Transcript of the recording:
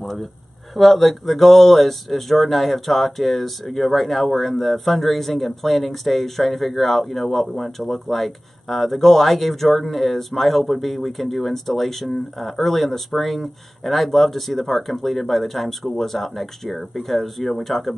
One of you. Well, the goal is, as Jordan and I have talked, is, right now we're in the fundraising and planning stage, trying to figure out, what we want it to look like. The goal I gave Jordan is my hope would be we can do installation early in the spring, and I'd love to see the park completed by the time school was out next year because, we talk about